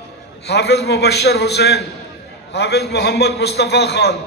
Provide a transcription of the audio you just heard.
Hafiz Mubashar Hussain, Hafiz Mohammad Mustafa Khan.